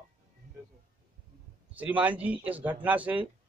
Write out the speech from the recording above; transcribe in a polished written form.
श्रीमान जी, इस घटना से